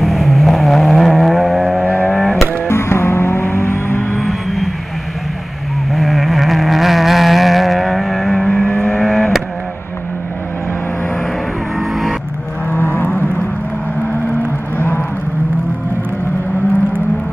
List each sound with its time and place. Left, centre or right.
0.0 s vehicle: centre
2.7 s music: left
4.2 s vehicle: centre
5.9 s vehicle: centre
12.7 s vehicle: left
14.8 s a sound: left